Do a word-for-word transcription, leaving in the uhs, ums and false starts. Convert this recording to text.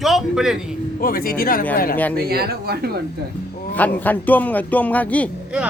จมไปเลยนี่ โอ้ไปซีที่นั่น แม่นแม่น ไปยาแล้ววันวันเกิด คันคันจมก็จมคักยี่ เออ